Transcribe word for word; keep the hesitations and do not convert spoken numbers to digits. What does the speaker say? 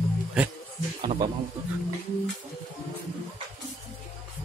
Eh, ana Pak Mahmud.